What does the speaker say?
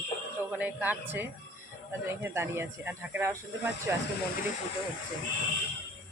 তো ওখানে কাটছে, তার জন্য এখানে দাঁড়িয়ে আছে। আর ঢাকের আওয়াজ শুনতে পাচ্ছ, আজকে মন্দিরে পুজো হচ্ছে।